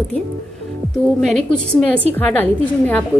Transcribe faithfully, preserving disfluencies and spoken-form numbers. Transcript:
होती है। तो मैंने कुछ इसमें ऐसी खाद डाली थी जो मैं आपको।